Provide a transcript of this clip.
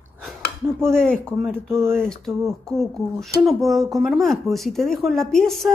No podés comer todo esto vos, Cucu. Yo no puedo comer más, porque si te dejo en la pieza.